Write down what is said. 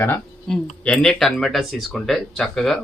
ఇవన్నీ 10 మీటర్స్ తీసుకుంటే చక్కగా.